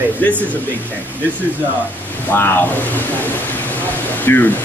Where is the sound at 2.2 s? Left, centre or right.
Left.